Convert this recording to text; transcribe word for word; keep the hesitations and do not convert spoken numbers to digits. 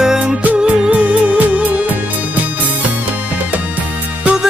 Juventud.